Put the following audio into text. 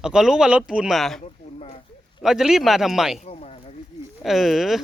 เอาก็รู้ว่ารถปูนมา รถปูนมา เราจะรีบมาทำไม เข้ามานะพี่ เออ